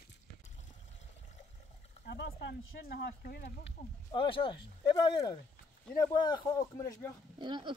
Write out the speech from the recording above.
عباس تن شن نهار کوینه بکن. آش آش. ای بابا بابا. اینه با خو اکمنش بیا.